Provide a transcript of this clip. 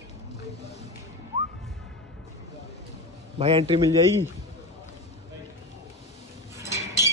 भाई एंट्री मिल जाएगी?